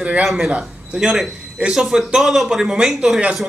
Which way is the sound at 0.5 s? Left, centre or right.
Right.